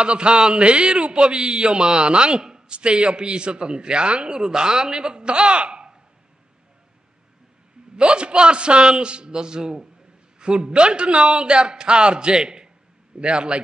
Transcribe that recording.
Jathandhairupaviyyamanang ste api satantriyang rudam nibaddha. Those persons, those who don't know their target, they are like